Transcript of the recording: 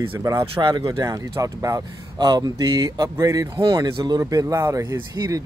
But I'll try to go down. He talked about the upgraded horn is a little bit louder. His heated